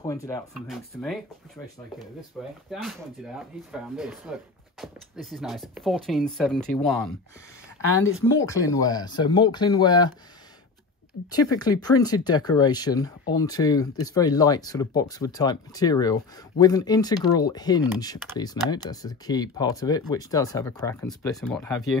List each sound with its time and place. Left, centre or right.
0.0 s speech: centre
0.7 s speech: centre
2.4 s speech: centre
8.0 s speech: left
8.5 s speech: centre
11.2 s speech: centre